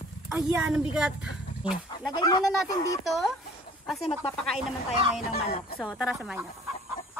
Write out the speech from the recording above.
Ayan, ang bigat. Lagay muna natin dito kasi magpapakain naman tayo ngayon ng manok. So, tara, samahan niyo.